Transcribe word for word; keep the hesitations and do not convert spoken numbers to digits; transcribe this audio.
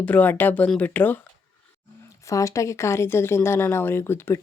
ಇಬ್ಬರು ಅಡ್ಡ ಬಂದುಬಿಟ್ರು. ಫಾಸ್ಟಾಗಿ ಕಾರ್ ಇದ್ದದ್ರಿಂದ ನಾನು ಅವ್ರಿಗೆ ಗುದ್ಬಿಟ್ಟೆ.